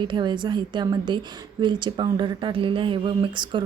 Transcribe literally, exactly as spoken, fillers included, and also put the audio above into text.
ठेवायचं आहे. त्यामध्ये वेलची पावडर टाकलेली आहे व मिक्स करून.